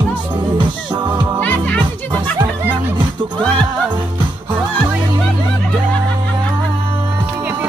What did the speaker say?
Inspirasyon. Basta't nandito ka, ako'y liligaya.